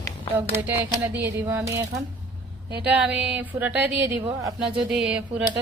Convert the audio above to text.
টক দইটা এখানে দিয়ে দিব আমি এখন। এটা আমি পুরাটাই দিয়ে দিব, আপনার যদি পুরাটা।